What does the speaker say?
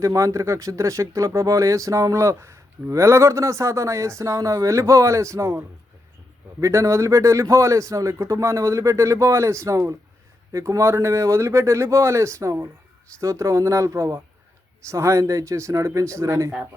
మాంత్రిక క్షుద్ర శక్తుల ప్రభావాలు యేసునామంలో వెళ్ళగొడుతున్న సాతాన యేసునామమున వెళ్ళిపోవాలి యేసునామములో. బిడ్డను వదిలిపెట్టి వెళ్ళిపోవాలి యేసునామములో. ఈ కుటుంబాన్ని వదిలిపెట్టి వెళ్ళిపోవాలి యేసునామములో. ఈ కుమారుని వదిలిపెట్టి వెళ్ళిపోవాలి యేసునామములో. స్తోత్రం, వందనాలు ప్రభా. సహాయం దయచేసి నడిపించుదురని.